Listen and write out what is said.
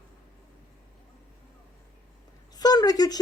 Sonraki 3